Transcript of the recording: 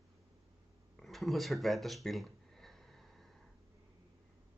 Man muss halt weiterspielen.